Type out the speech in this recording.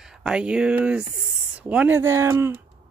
I use one of them.